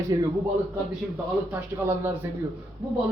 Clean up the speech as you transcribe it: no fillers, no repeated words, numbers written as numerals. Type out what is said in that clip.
Seviyor. Bu balık kardeşim dağlık taşlık alanları seviyor. Bu balık.